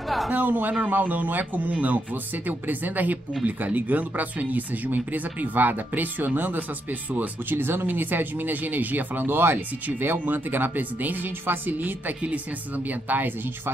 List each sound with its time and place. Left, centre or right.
0.3 s speech: right